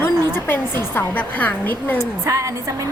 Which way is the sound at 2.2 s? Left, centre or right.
Right.